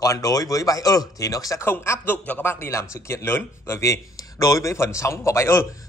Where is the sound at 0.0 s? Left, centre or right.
Left.